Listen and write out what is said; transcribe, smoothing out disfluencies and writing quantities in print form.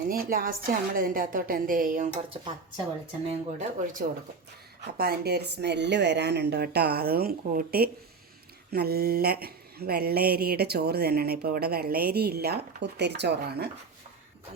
ഇനി ലാസ്റ്റ് നമ്മൾ ഇതിന്റെ അകത്തോട്ട് എന്ത് ചെയ്യും, കുറച്ച് പച്ച വെളിച്ചെണ്ണയും കൂടെ ഒഴിച്ചു കൊടുക്കും. അപ്പോൾ അതിന്റെ ഒരു സ്മെല്ല് വരാനുണ്ട് കേട്ടോ. അതും കൂട്ടി നല്ല വെള്ളയരിയുടെ ചോറ് തന്നെയാണ്. ഇപ്പോൾ ഇവിടെ വെള്ളയരി ഇല്ല, കുത്തരിച്ചോറാണ്.